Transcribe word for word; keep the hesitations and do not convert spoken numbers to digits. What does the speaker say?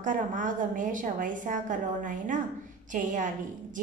మకర, మాఘ, మేష, వైశాఖలోనైనా చేయాలి.